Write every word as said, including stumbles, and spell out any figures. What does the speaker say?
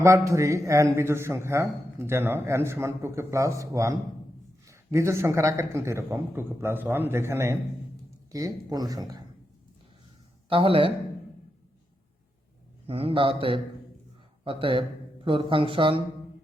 আবার ধরি এন বিজোড় সংখ্যা যেন এন সমান two k plus one. বিজোড় সংখ্যার আকার কিন্তু এরকম, two k plus one, যেখানে কে পূর্ণ সংখ্যা। তাহলে হুম, বা অতএব অতএব ফ্লোর ফাংশন।